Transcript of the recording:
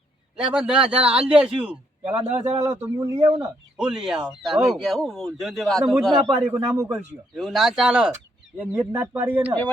એટલે પણ 10,000 હાલ દેશું. પેલા 10,000 આલો તો હું લઈ આવું ને. હું લઈ આવો તમે? કે હું ઊંધી ઊંધી વાતો એટલે હું જ ના કરો. પાડી કે ના મોકલશો. એવું ના ચાલે. એ નીત ના જ પાડી ને.